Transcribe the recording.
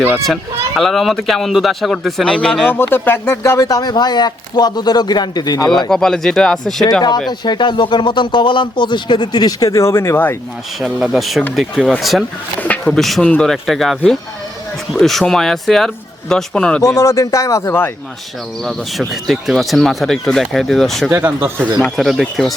পাচ্ছেন। আল্লাহর রহমতে কেমন দুধ আশা করতেছেন এই বিনে? আল্লাহর রহমতে প্রেগনেন্ট গাভীতে আমি ভাই এক পোয়া দুধেরও গ্যারান্টি দিই। আল্লাহ কপালে যেটা আছে সেটা হবে। সেটা লোকের মতন কবলাম 25 কেজি 30 কেজি হবে নি ভাই। মাশাআল্লাহ, দর্শক দেখতে পাচ্ছেন খুবই সুন্দর একটা গাভী। সময় আছে আর 10-15 দিন। 15 দিন টাইম আছে ভাই। মাশাআল্লাহ, দর্শক দেখতে পাচ্ছেন, মাথাটা একটু দেখাই দিই দর্শক। দেখান দর্শকের। মাথাটা দেখতে পাচ্ছেন।